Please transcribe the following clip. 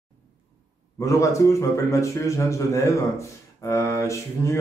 Bonjour à tous, je m'appelle Mathieu, je viens de Genève. Je suis venu